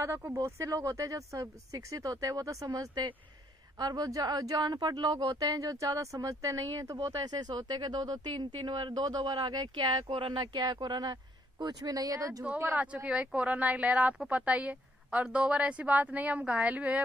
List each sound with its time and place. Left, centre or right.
0.0 s speech: right
11.6 s speech: right
12.5 s speech: right
12.8 s a woman's voice: centre